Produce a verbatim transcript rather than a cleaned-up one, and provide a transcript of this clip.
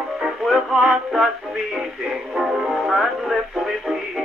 With heart that's beating and lips repeating.